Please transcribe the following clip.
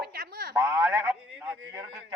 มาแล้วครับ นาทีระทึก